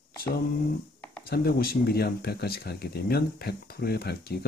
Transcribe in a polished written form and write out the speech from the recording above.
350mA까지 가게 되면 100%의 밝기가.